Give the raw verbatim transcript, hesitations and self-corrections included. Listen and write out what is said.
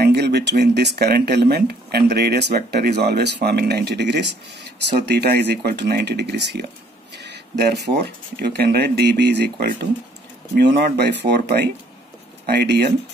Angle between this current element and the radius vector is always forming ninety degrees. So theta is equal to ninety degrees here. Therefore, you can write D B is equal to mu naught by four pi I D L.